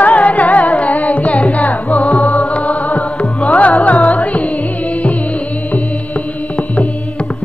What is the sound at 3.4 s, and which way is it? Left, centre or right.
Music, left.